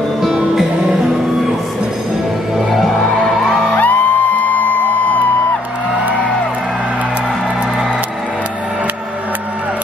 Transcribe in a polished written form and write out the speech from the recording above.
Everything.